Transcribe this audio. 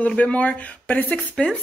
A little bit more, but it's expensive.